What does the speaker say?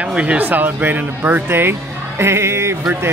We're here celebrating a birthday. Hey, birthday.